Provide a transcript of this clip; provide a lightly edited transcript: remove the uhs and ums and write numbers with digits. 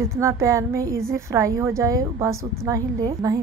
जितना पैन में easy fry हो जाए बस उतना ही ले, नहीं।